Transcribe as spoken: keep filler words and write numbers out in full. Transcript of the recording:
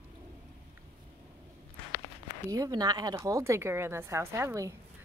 You have not had a hole digger in this house, have we?